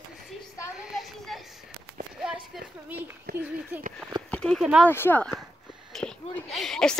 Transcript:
See if Stanley misses this. That's good for me, because we take another shot. Okay. If